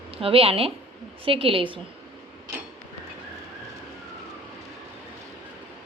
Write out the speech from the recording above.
હવે આને શેકી લઈશું.